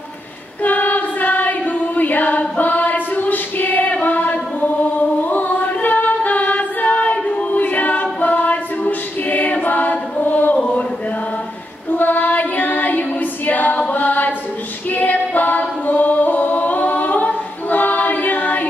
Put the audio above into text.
Как зайду я к батюшке во двор, да как зайду я к батюшке во двор, да кланяюсь я батюшке поклон, кланяюсь.